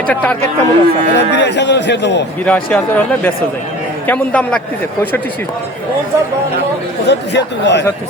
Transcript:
এটা টার্গেট কেমন আছে? 82,000 ছেড়ে দেবো। 82,000 হলে বেচা যায়। কেমন দাম লাগতেছে? 65? 75, 76। 75।